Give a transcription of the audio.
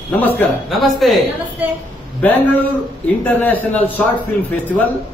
ನಮಸ್ಕಾರ. ನಮಸ್ತೆ. ನಮಸ್ತೆ. Bangalore International Short Film Festival.